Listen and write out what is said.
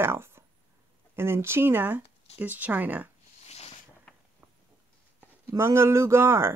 South. And then China is China. Mga lugar.